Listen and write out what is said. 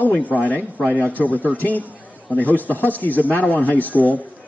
Following Friday, October 13th, when they host the Huskies of Mattawan High School.